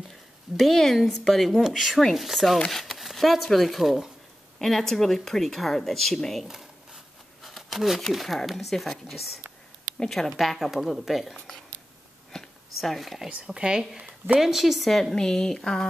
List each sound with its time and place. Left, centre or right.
0.1 s speech: centre
6.4 s a sound: centre
8.0 s speech: centre
11.3 s speech: centre
12.3 s a sound: centre
13.3 s a woman's voice: centre
14.9 s speech: centre